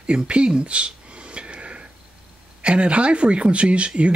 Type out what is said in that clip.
impedance. And at high frequencies, you